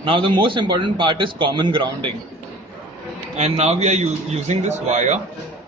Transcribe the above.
Now the most important part is common grounding. And now we are using this wire.